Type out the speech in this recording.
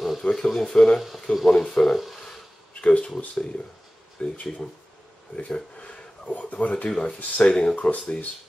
Oh, do I kill the Inferno? I killed one Inferno, which goes towards the achievement. There you go. What I do like is sailing across these.